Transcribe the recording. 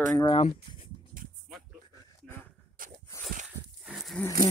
Ram. My foot hurts now.